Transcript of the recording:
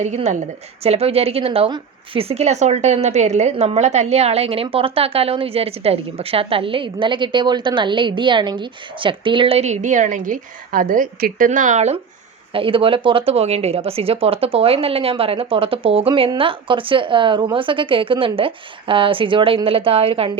നല്ലത്. ചിലപ്പോൾ വിചാരിക്കുന്നുണ്ടാവും physical assault എന്ന പേരിൽ നമ്മളെ തല്ലിയ ആളെ എങ്ങനെയും പുറത്താക്കാലോ എന്ന് വിചാരിച്ചിട്ടായിരിക്കും. പക്ഷെ ആ തല്ല് ഇന്നലെ കിട്ടിയ പോലത്തെ നല്ല ഇടിയാണെങ്കിൽ, ശക്തിയിലുള്ള ഒരു ഇടിയാണെങ്കിൽ അത് കിട്ടുന്ന ആളും ഇതുപോലെ പുറത്ത് പോകേണ്ടി വരും. അപ്പോൾ സിജോ പുറത്ത് പോയെന്നല്ല ഞാൻ പറയുന്നത്, പുറത്ത് പോകും എന്ന കുറച്ച് റൂമേഴ്സൊക്കെ കേൾക്കുന്നുണ്ട്. സിജോയുടെ ഇന്നലത്തെ ആ ഒരു.